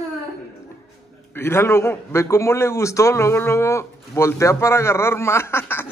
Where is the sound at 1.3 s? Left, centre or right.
Centre.